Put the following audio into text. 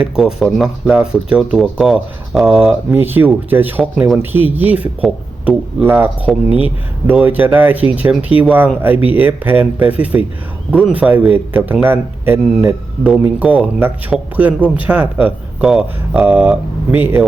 ชรโกศลเนาะล่าสุดเจ้าตัวก็ มีคิวจะชกในวันที่ 26 ตุลาคมนี้ โดยจะได้ชิงแชมป์ที่ว่าง IBF Pan Pacific รุ่นฟลายเวทกับทางด้านเอนเนตโดมิงโกนักชกเพื่อนร่วมชาติก็ มิเอล